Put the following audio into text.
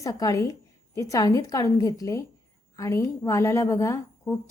सकाळी ते चाळणीत काढून घेतले आणि वालाला बघा खूप.